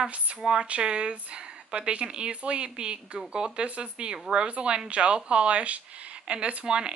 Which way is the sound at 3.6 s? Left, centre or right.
Right.